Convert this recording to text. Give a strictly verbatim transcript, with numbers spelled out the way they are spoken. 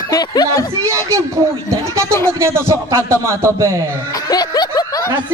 ᱱᱟᱥᱮᱭᱟᱜ ᱜᱮᱢ ᱯᱩᱡ ᱫᱟ ᱪᱤᱠᱟᱛᱮ ᱩᱱᱟᱹᱜ ᱠᱟᱡᱟᱠ ᱫᱚ ᱥᱚᱜ ᱠᱟᱱ ᱛᱟᱢᱟ ᱛᱚᱵᱮ?